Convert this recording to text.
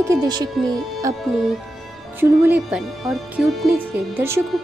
के दशक में अपने चुलबुलेपन और क्यूटनेस से दर्शकों।